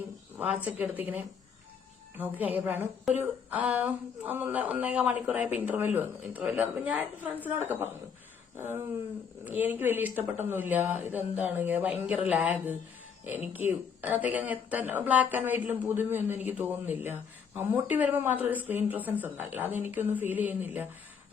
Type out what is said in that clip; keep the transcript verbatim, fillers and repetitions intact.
വാച്ചൊക്കെ എടുത്തിങ്ങനെ നോക്കി കഴിഞ്ഞപ്പോഴാണ് ഒരു ആ, ഒന്നൊന്ന ഒന്നേകാൽ മണിക്കൂറായപ്പോൾ ഇന്റർവെൽ വന്നു. ഇന്റർവെൽ വന്നപ്പോൾ ഞാൻ ഫ്രണ്ട്സിനോടൊക്കെ പറഞ്ഞു, ഉം, എനിക്ക് വലിയ ഇഷ്ടപ്പെട്ടൊന്നുമില്ല, ഇതെന്താണ് ഇങ്ങനെ ഭയങ്കര ലാഗ്, എനിക്ക് അതിനകത്തേക്ക് അങ്ങ് എത്താൻ ബ്ലാക്ക് ആൻഡ് വൈറ്റിലും പുതുമയൊന്നും എനിക്ക് തോന്നുന്നില്ല. മമ്മൂട്ടി വരുമ്പോൾ മാത്രം ഒരു സ്ക്രീൻ പ്രസൻസ് ഉണ്ട്, അല്ലാതെ എനിക്കൊന്നും ഫീൽ ചെയ്യുന്നില്ല.